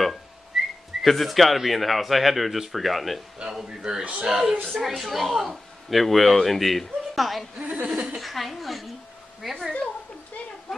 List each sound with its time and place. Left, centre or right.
0.5 s whistling: centre
1.0 s speech: centre
3.6 s a man's voice: centre
7.5 s chuckle: right
8.2 s a sound: centre
9.4 s speech: centre
10.7 s a sound: centre